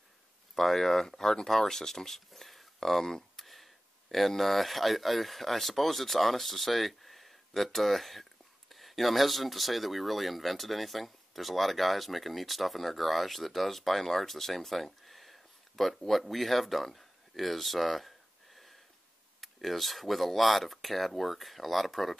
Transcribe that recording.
by Harden Power Systems. I suppose it's honest to say that, you know, I'm hesitant to say that we really invented anything. There's a lot of guys making neat stuff in their garage that does, by and large, the same thing. But what we have done is with a lot of CAD work, a lot of prototyping,